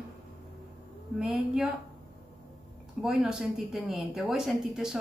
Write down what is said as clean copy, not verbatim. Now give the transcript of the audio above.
Meglio, voi non sentite niente, voi sentite solo.